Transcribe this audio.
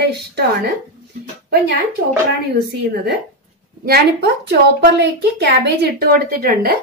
ഇഷ്ടമാണ്. അപ്പൊ ഞാൻ ചോപ്പറാണ് യൂസ് ചെയ്യുന്നത്. ഞാനിപ്പോ ചോപ്പറിലേക്ക് ക്യാബേജ് ഇട്ട് കൊടുത്തിട്ടുണ്ട്.